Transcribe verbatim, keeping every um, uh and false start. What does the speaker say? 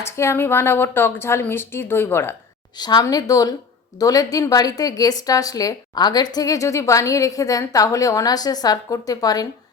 আজকে আমি বানাবো টক ঝাল মিষ্টি দই বড়া। সামনে দোল, দোলের দিন বাড়িতে গেস্ট আসলে আগের থেকে যদি বানিয়ে রেখে দেন তাহলে অনায়াসে সার্ভ করতে পারেন।